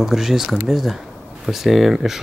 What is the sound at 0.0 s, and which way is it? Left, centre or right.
Speech, centre.